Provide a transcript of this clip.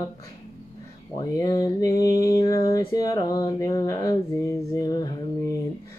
ويهدي إلى صراط العزيز الحميد.